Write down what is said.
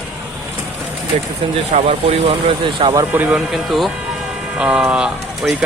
দেখতেছেন যে সাভার পরিবহন রয়েছে, সাভার পরিবহন কিন্তু ওই।